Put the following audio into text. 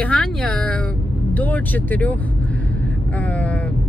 Зберігання до 4.